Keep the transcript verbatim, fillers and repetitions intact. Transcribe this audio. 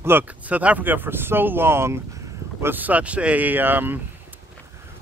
Look, South Africa for so long was such a um,